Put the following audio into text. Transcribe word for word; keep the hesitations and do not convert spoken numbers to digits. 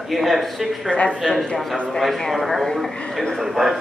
You have six That's the dumbest representatives on the thing ever. wastewater board, two from